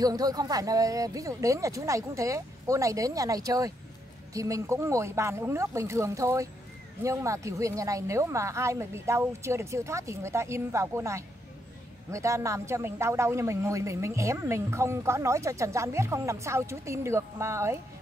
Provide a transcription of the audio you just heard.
Thường thôi, không phải là ví dụ đến nhà chú này cũng thế, cô này đến nhà này chơi thì mình cũng ngồi bàn uống nước bình thường thôi. Nhưng mà cửu huyền nhà này nếu mà ai mà bị đau chưa được siêu thoát thì người ta im vào cô này, người ta làm cho mình đau đau, nhưng mình ngồi mình ém, mình không có nói cho trần gian biết, không làm sao chú tin được mà ấy.